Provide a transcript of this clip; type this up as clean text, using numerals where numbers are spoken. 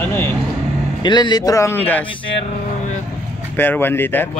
Ano eh. Ilan litro ang gas? Kilometer Per 1 liter?